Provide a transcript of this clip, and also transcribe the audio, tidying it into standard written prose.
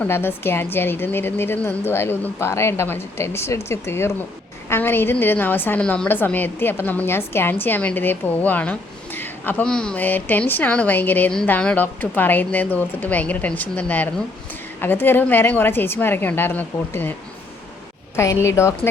ഉണ്ടായിരുന്നു സ്കാൻ ചെയ്യാൻ. ഇരുന്നിരുന്നിരുന്ന് എന്തുവായാലും ഒന്നും പറയണ്ട, മനുഷ്യൻ ടെൻഷൻ അടിച്ച് തീർന്നു. അങ്ങനെ ഇരുന്നിരുന്ന് അവസാനം നമ്മുടെ സമയമെത്തി. അപ്പം ഞാൻ സ്കാൻ ചെയ്യാൻ വേണ്ടി ഇതേ പോവുകയാണ്. അപ്പം ടെൻഷനാണ് ഭയങ്കര, എന്താണ് ഡോക്ടർ പറയുന്നതെന്ന് ഓർത്തിട്ട് ഭയങ്കര ടെൻഷൻ തന്നെയായിരുന്നു. അകത്ത് കയറുമ്പോൾ വേറെയും കുറേ ചേച്ചിമാരൊക്കെ ഉണ്ടായിരുന്നു കൂട്ടിന്. ഫൈനലി ഡോക്ടറിനെ.